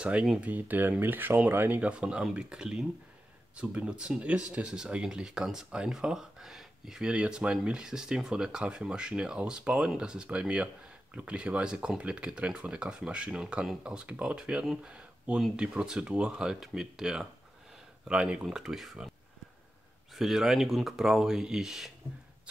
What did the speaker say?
Zeigen, wie der Milchschaumreiniger von AmbiClean zu benutzen ist. Das ist eigentlich ganz einfach. Ich werde jetzt mein Milchsystem von der Kaffeemaschine ausbauen. Das ist bei mir glücklicherweise komplett getrennt von der Kaffeemaschine und kann ausgebaut werden und die Prozedur halt mit der Reinigung durchführen. Für die Reinigung brauche ich